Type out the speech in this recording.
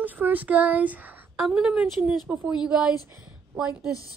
First, guys, I'm gonna mention this before you guys like this.